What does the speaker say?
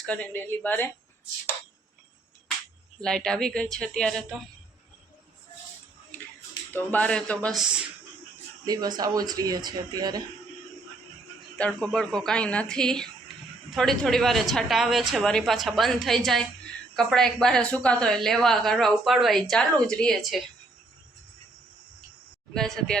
કરીને ડેલી બારે લાઇટ આવી ગઈ છે અત્યારે તો. બારે તો બસ દિવસ આવો જ રહે છે અત્યારે. તડકો બડકો કાંઈ નથી. થોડી થોડી વારે છાંટા આવે છે, વળી પાછા બંધ થઈ જાય. કપડાં એક બારે સુકાતો હોય, લેવા કરવા ઉપાડવા એ ચાલુ જ રહે છે. બસ અત્યારે.